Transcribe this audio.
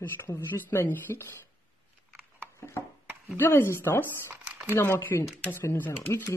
Que je trouve juste magnifique. De résistance. Il en manque une parce que nous allons l'utiliser.